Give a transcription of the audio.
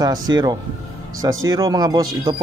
Sa 0. Sa 0 mga boss, ito po.